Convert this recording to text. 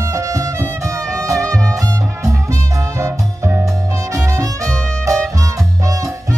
(no speech)